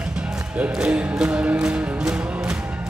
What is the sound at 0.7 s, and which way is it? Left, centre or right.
Music, centre.